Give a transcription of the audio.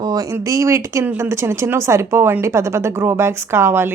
ఇది వీటికి ఇంత చిన్న చిన్నవి సరిపోవండి, పెద్ద పెద్ద గ్రో బ్యాగ్స్ కావాలి.